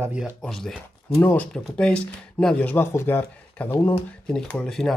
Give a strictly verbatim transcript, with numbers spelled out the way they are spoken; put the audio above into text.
Nadie os dé. No os preocupéis, nadie os va a juzgar, cada uno tiene que coleccionar.